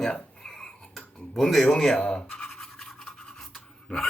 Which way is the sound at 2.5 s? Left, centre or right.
Centre.